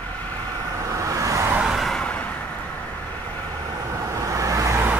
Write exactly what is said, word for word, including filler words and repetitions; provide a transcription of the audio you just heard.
(no speech)